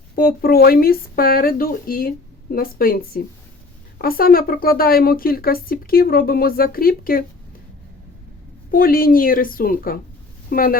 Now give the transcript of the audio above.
По проймі спереду і на спинці. А саме прокладаємо кілька стібків, робимо закріпки по лінії рисунка. У мене